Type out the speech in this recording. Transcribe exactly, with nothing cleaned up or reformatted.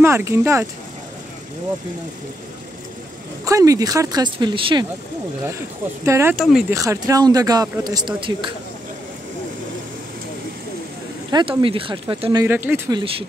არ გინდათ? მოვაფინანსებ. თქვენ მიდიხართ დღეს თბილისში? რა თქმა უნდა, რა კითხვას? და რატომ მიდიხართ? რა უნდა გააპროტესტოთ იქ? რატომ მიდიხართ ბატონო ირაკლი თბილისში?